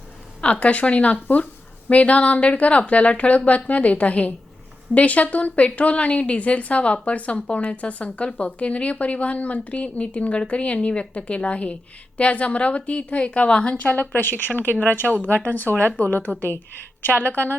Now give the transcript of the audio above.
आकाशवाणी नागपूर, मेधा नांदेडकर आपल्याला ठळक बातम्या देत आहे. देशातून पेट्रोल आणि डिझेलचा वापर संपवण्याचा संकल्प केंद्रीय परिवहन मंत्री नितीन गडकरी यांनी व्यक्त केला आहे. ते आज अमरावती इथं एका वाहन चालक प्रशिक्षण केंद्राच्या उद्घाटन सोहळ्यात बोलत होते. चालकांना.